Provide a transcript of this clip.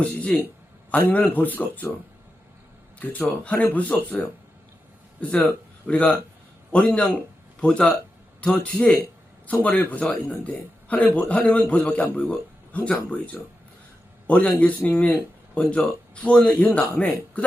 것이지 아니면 볼 수가 없죠. 그렇죠. 하나님 볼 수 없어요. 그래서 우리가 어린 양 보좌 저 뒤에 성바람의 보좌가 있는데 하나님은 보좌밖에 안 보이고 형체가 안 보이죠. 어린 양 예수님이 먼저 구원을 이룬 다음에 그